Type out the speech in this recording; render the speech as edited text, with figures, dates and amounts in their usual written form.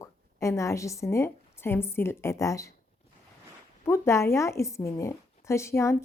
Enerjisini temsil eder. Bu Derya ismini taşıyan.